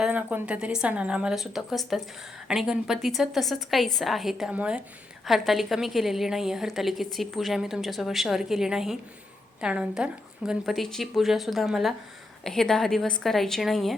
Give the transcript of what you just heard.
ना कोणत्या तरी सणाला आम्हाला सुद्धा खसतंच आणि गणपतीचं तसंच काहीच आहे, त्यामुळे हरतालिका मी केलेली नाही आहे. हरतालिकेची पूजा मी तुमच्यासोबत शेअर केली नाही. त्यानंतर गणपतीची पूजासुद्धा मला हे 10 दिवस करायची नाही आहे.